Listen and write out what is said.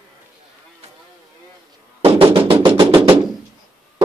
(no speech)